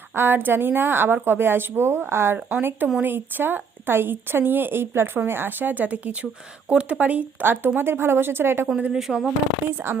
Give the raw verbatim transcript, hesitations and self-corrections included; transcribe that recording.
আর জানি না আবার কবে আসবো। আর অনেক তো মনে ইচ্ছা, তাই ইচ্ছা নিয়ে এই প্ল্যাটফর্মে আসা, যাতে কিছু করতে পারি। আর তোমাদের ভালোবাসা ছাড়া এটা কোনোদিনই সম্ভব না। প্লিজ।